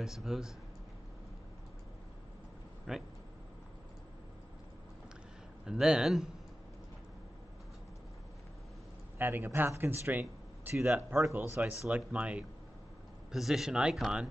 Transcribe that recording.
I suppose. Right? And then adding a path constraint to that particle. So I select my position icon.